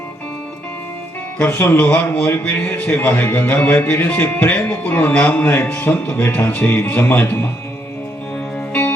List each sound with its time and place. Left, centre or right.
1.4 s speech: left